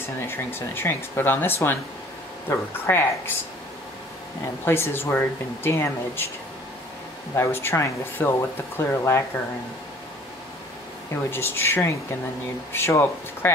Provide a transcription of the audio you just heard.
And it shrinks and it shrinks. But on this one, there were cracks and places where it had been damaged that I was trying to fill with the clear lacquer, and it would just shrink, and then you'd show up with cracks.